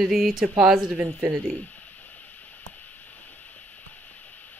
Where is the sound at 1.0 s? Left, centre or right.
Right.